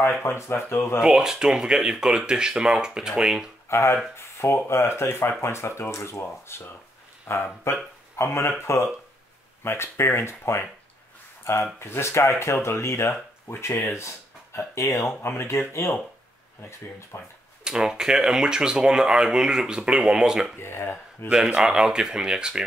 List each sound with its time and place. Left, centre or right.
0.2 s speech: left
1.0 s speech: centre
3.6 s speech: left
4.2 s speech: left
13.9 s a sound: left
14.8 s speech: left
15.2 s speech: left
17.1 s speech: left
17.6 s speech: centre
20.5 s speech: left
21.3 s speech: centre